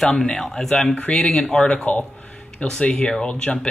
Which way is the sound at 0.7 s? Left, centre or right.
Left.